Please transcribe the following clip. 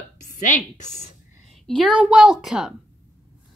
Thanks. You're welcome.